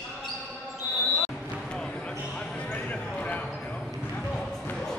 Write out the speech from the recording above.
I'm just ready to throw down, you know?